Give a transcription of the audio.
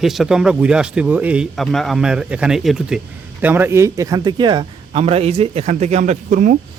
ফেসটা তো আমরা ঘুরে আসতে হইব এই আমার এখানে এটুতে। তাই আমরা এই এখান থেকে আমরা এই যে এখান থেকে আমরা কী করবো?